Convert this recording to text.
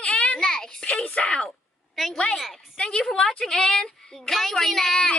And next. Peace out. Thank you. Wait. Next. Thank you for watching and come to our next video.